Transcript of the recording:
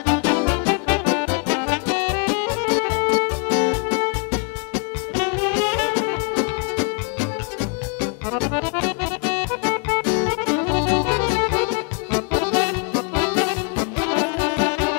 (no speech)